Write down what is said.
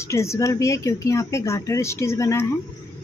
Stretchable भी है क्योंकि यहाँ पे गार्टर स्टिच बना है।